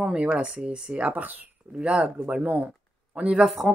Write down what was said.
Mais voilà, c'est à part celui-là, globalement, on y va franco.